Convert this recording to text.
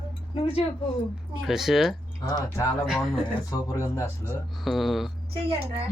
నువ్వు చెప్పు. ఫ్రెష్. చాలా బాగుంది, సూపర్ గా ఉంది అసలు. చెయ్యండి.